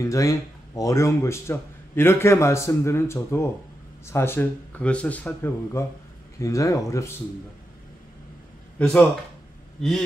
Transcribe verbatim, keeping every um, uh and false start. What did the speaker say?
굉장히 어려운 것이죠. 이렇게 말씀드린 저도 사실 그것을 살펴보기가 굉장히 어렵습니다. 그래서 이